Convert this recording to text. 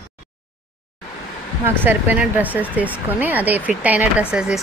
మాకు సరిపోయిన డ్రెస్సెస్ తీసుకొని, అదే ఫిట్ అయిన డ్రెస్సెస్.